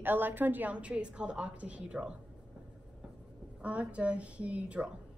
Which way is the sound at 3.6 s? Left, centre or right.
Centre.